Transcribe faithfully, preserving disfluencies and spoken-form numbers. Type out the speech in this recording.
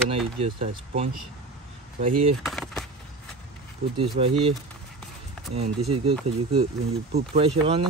Now you just a sponge right here. Put this right here, and this is good because you could, when you put pressure on it.